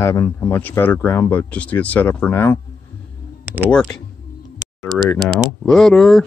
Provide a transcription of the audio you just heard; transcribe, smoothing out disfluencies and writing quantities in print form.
Having a much better ground, but just to get set up for now, it'll work. Right now, later.